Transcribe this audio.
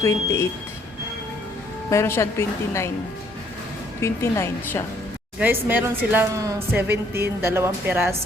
28. Meron siya 29. 29 siya. Guys, meron silang 17, dalawang piraso.